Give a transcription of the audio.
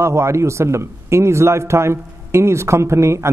Alaihi Wasallam in his lifetime, in his company, and